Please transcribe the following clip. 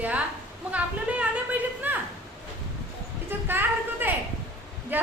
मग आपल्यालाही आल्या पाहिजेत ना, त्याच्यात काय हरकत आहे?